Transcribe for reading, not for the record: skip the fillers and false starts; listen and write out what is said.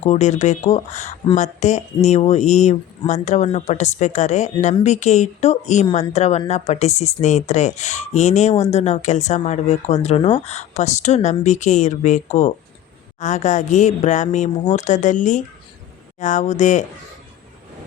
ಕೂಡಿರಬೇಕು. ಮತ್ತು ನೀವು ಈ ಮಂತ್ರವನ್ನು ಪಠಿಸ್ಬೇಕಾದ್ರೆ ನಂಬಿಕೆ ಇಟ್ಟು ಈ ಮಂತ್ರವನ್ನು ಪಠಿಸಿ ಸ್ನೇಹಿತರೆ. ಏನೇ ಒಂದು ನಾವು ಕೆಲಸ ಮಾಡಬೇಕು ಅಂದ್ರೂ ಫಸ್ಟು ನಂಬಿಕೆ ಇರಬೇಕು. ಹಾಗಾಗಿ ಬ್ರಾಹ್ಮಿ ಮುಹೂರ್ತದಲ್ಲಿ ಯಾವುದೇ.